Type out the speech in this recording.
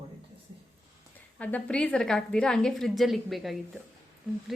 ಅದನ್ನ ಫ್ರೀಸರ್ಗೆ ಹಾಕ್ದಿರಾ ಹಂಗೆ ಫ್ರಿಜ್ಜಲ್ಲಿ ಇಕ್ಬೇಕಾಗಿತ್ತು.